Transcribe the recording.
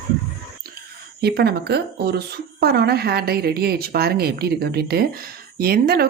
இப்போ நமக்கு ஒரு சூப்பரான hair dye ready ஆயிடுச்சு. பாருங்கள் எப்படி இருக்குது அப்படின்ட்டு. எந்த அளவுக்கு.